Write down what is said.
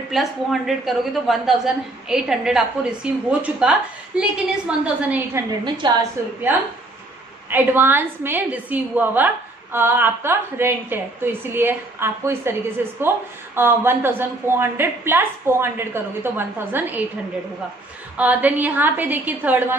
Plus 400 करोगे तो 1800 आपको रिसीव हो चुका, लेकिन इस 1800 में 400 रुपया एडवांस में रिसीव हुआ हुआ आपका रेंट है, तो इसलिए आपको इस तरीके से इसको 1400 प्लस 400 करोगे तो 1800 होगा। Then यहाँ पे देखिए थर्ड वन।